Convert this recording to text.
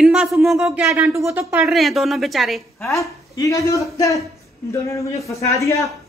इन मासूमों को क्या डांटू, वो तो पढ़ रहे हैं दोनों बेचारे। हाँ? ये कैसे हो सकता है? इन दोनों ने मुझे फंसा दिया।